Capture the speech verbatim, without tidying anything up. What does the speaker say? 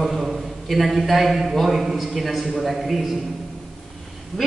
Και να κοιτάει την κόρη της και να σιγοδακρύζει.